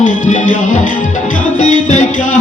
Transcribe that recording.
উঠিয়া কাজী ডাইকা।